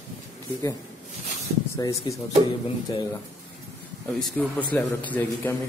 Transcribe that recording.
ठीक है, साइज़ के हिसाब से ये बन जाएगा। अब इसके ऊपर स्लैब रखी जाएगी।